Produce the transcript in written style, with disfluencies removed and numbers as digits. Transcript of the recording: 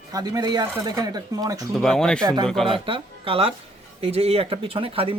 খাদিমের এই একটা দেখেন, এটা অনেক সুন্দর অনেক সুন্দর কালার। একটা কালার। এই যে এই একটা পিছনে খাদিম।